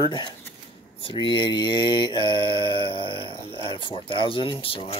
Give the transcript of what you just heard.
388 out of 4,000. So I